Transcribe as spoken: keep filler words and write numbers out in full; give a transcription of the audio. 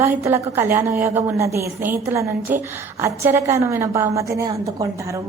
వివాహితులకు కళ్యాణ యోగం ఉన్నది. స్నేహితుల నుంచి ఆశ్చర్యకరమైన బహుమతిని అందుకుంటారు.